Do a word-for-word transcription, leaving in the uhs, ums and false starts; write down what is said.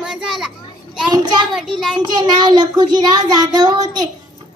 झाला. त्यांच्या वडिलांचे नाव लखुजीराव जाधव होते.